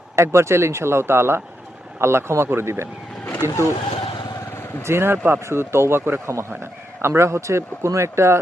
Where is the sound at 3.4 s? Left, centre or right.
Right.